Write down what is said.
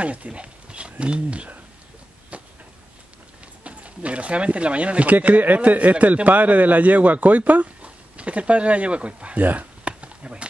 Años tiene. Sí. Desgraciadamente en la mañana le ¿Y qué este es el padre de la yegua Coipa? Este es el padre de la yegua Coipa. Ya. Ya pues.